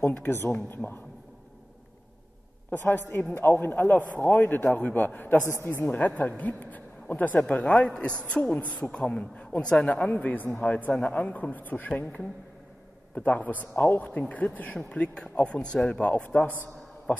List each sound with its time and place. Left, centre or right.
0.1 s a woman's voice: left
2.7 s a woman's voice: left
5.5 s a woman's voice: left
5.8 s a woman's voice: left
7.4 s a man's voice: centre